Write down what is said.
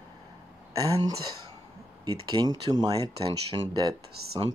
And it came to my attention that some